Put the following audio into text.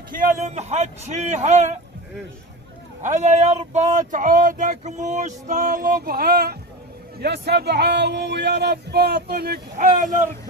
يا المحكيها، هلا يا رباط عودك موش طالبها، يا سبعة ويا رباط الكحيل.